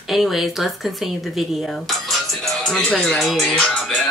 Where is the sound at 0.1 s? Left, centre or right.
Centre.